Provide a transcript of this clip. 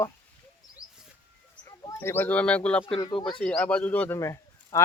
એ બાજુ અમે ગુલાબ કર્યું હતું. પછી આ બાજુ જો તમે.